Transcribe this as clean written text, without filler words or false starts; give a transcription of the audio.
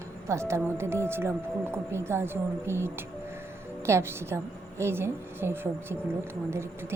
পাস্তার মধ্যে দিয়েছিলাম ফুলকপি, গাজর, বিট, ক্যাপসিকাম। এই যে সেই সবজিগুলো তোমাদের একটু।